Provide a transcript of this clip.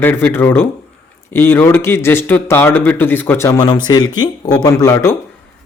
100 feet road. ఈ రోడ్డుకి just third bit తీసుకొచ్చాం మనం సేల్కి, ఓపెన్ ప్లాటు.